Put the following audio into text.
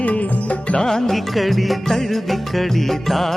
தாங்கிக்கடி தழுவிக்கடி.